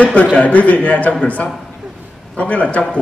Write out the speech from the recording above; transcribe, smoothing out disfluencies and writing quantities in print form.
Tôi kể quý vị nghe trong quyển sách, có nghĩa là trong.